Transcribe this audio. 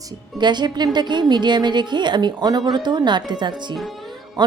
গ্যাসের ফ্লেমটাকে মিডিয়ামে রেখে আমি অনবরত নাড়তে থাকছি।